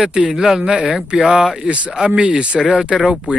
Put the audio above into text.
Tih lanna eng piah a mi Israel te ropui.